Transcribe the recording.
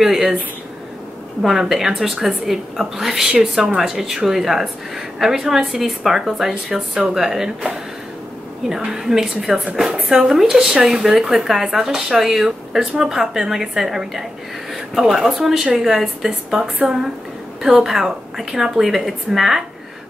Really is one of the answers because it uplifts you so much. It truly does. Every time I see these sparkles, I just feel so good, and you know, it makes me feel so good. So let me just show you really quick, guys. I'll just show you. I just want to pop in, like I said, every day. Oh, I also want to show you guys this Buxom Pillow Pout. I cannot believe it. It's matte.